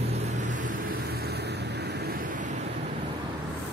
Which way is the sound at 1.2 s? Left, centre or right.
Right.